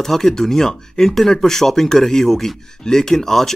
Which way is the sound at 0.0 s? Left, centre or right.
Centre.